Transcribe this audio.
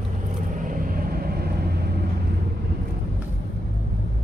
(no speech)